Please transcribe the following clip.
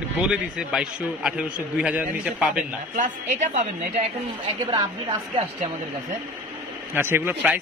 বলে দিছে 2200, 1800, 2000 নিচে পাবেন না। প্লাস এটা পাবেন না, এটা এখন একেবারে আপডেট আজকে আসছে আমাদের কাছে। আচ্ছা, এগুলোর প্রাইস?